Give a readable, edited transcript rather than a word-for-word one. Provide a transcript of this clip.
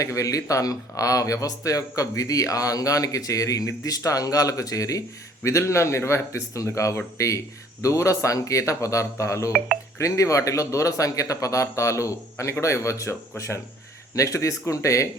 వెళ్ళి తాను ఆ వ్యవస్థ యొక్క విధి ఆ అంగానికి చేరి, నిర్దిష్ట అంగాలకు చేరి విధులను నిర్వర్తిస్తుంది. కాబట్టి దూర సంకేత పదార్థాలు. క్రింది వాటిలో దూర సంకేత పదార్థాలు అని కూడా ఇవ్వచ్చు క్వశ్చన్. నెక్స్ట్ తీసుకుంటే.